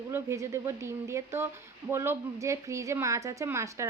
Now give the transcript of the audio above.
এগুলো ভেজে দেবো ডিম দিয়ে। তো বললো যে ফ্রিজে মাছ আছে, মাছটা।